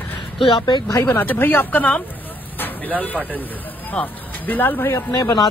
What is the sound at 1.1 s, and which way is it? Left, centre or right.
Speech, left.